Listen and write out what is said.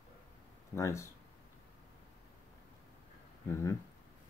Nice.